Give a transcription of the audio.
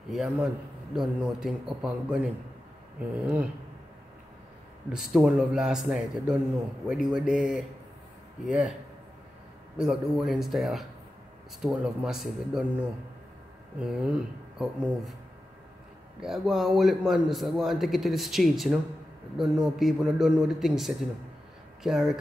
Yeah, man. Done know thing up and gunning. The Stone Love last night, you done know. Where they were there. Yeah. Big up the whole entire Stone Love massive, you done know. Up move. They are go and hold it, man. Just go and take it to the streets, you know. You don't know people, you don't know the things set, you know. Can't.